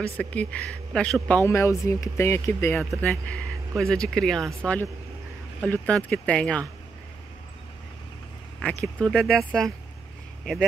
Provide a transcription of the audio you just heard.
Isso aqui para chupar um melzinho que tem aqui dentro, né? Coisa de criança. Olha o tanto que tem, ó. Aqui tudo é dessa.